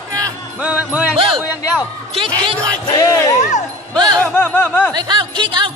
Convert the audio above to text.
มืออย่างเดียวมืออย่างเดียว คิกคิก มือ ไม่เข้าคิกเอา